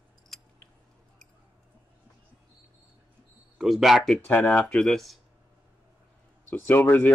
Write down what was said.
Goes back to 10 after this. So silver 0.